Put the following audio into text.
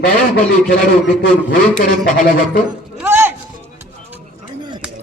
बाहुबली खेळाडू निपुण भोईकडे पाहायला जातो.